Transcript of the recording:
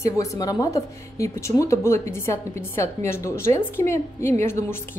Все 8 ароматов, и почему-то было 50 на 50 между женскими и между мужскими.